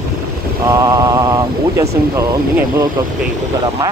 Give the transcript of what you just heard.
Ngủ trên sân thượng những ngày mưa cực kỳ cực là mát.